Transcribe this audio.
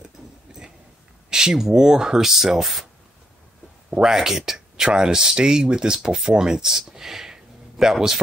She wore herself ragged trying to stay with this performance that was